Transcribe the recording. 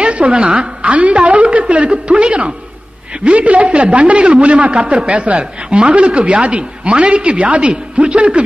ஏன் சொல்றேன்னா அந்த அளவுக்கு சிலருக்கு துணிகரம். வீட்டுல சில தண்டனைகள் மூலியமா கர்த்தர் பேசுறாரு. மகளுக்கு வியாதி, மனைவிக்கு வியாதி, புருஷனுக்கு.